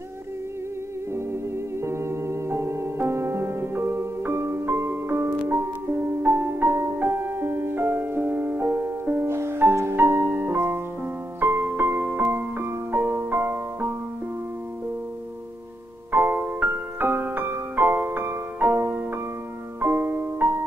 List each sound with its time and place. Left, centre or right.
1.1 s music: right
16.1 s music: right